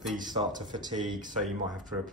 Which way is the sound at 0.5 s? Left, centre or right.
Right.